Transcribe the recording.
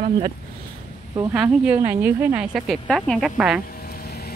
Âm lịch. Vườn hoa hướng dương này như thế này sẽ kịp Tết nha các bạn.